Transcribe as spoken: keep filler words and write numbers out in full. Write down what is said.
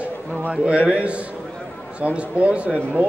To arrange some sports and more.